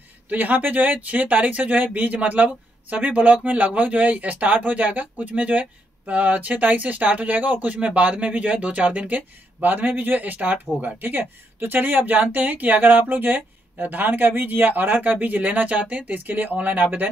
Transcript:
तो यहाँ पे जो है 6 तारीख से जो है बीज मतलब सभी ब्लॉक में लगभग जो है स्टार्ट हो जाएगा। कुछ में जो है 6 तारीख से स्टार्ट हो जाएगा और कुछ में बाद में भी जो है 2-4 दिन के बाद में भी जो है स्टार्ट होगा, ठीक है। तो चलिए अब जानते हैं कि अगर आप लोग जो है धान का बीज या अरहर का बीज लेना चाहते हैं तो इसके लिए ऑनलाइन आवेदन।